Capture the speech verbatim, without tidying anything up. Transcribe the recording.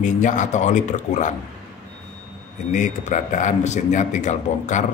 Minyak atau oli berkurang. Ini keberadaan mesinnya tinggal bongkar.